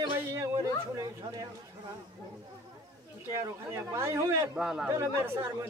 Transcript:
यहाँ वरे छुले छोरा छोरा। त्यारो खाने बाई हुए। बेला मेरे सार।